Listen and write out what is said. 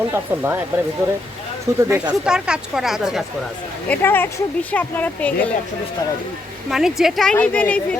Tassel না, একবারে ভিতরে সুতো দিয়ে কাজ সুতার কাজ করা আছে। সুতার কাজ করা আছে। এটাও 120-এ আপনারা পেয়ে গেলেন। 120 টাকা। মানে যেটাই নিবেন এই।